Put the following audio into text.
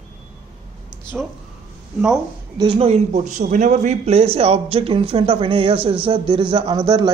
So now there is no input. So whenever we place an object in front of an IR sensor, there is another light.